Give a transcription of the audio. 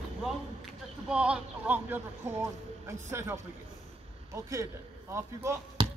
Round, get the ball around the other cone and set up again. Okay then, off you go.